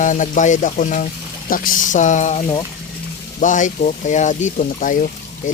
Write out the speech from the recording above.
Nagbayad ako ng tax sa bahay ko, kaya dito na tayo.